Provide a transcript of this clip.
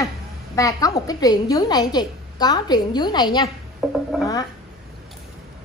Và có một cái triện dưới này anh chị, có triện dưới này nha. Đó.